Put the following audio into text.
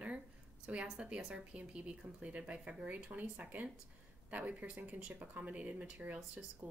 So we ask that the SRPMP be completed by February 22nd. That way Pearson can ship accommodated materials to school.